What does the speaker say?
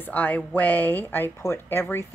I weigh, I put everything.